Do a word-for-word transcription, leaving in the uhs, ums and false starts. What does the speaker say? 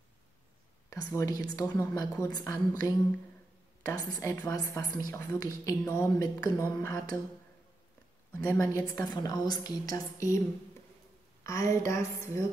Das wollte ich jetzt doch noch mal kurz anbringen. Das ist etwas, was mich auch wirklich enorm mitgenommen hatte. Und wenn man jetzt davon ausgeht, dass eben all das wirklich